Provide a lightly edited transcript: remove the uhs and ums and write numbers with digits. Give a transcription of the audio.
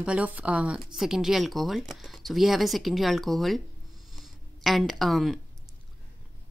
Of secondary alcohol. So we have a secondary alcohol and